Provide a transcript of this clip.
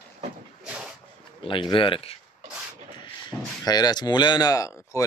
الله يبارك، خيرات مولانا. خويا.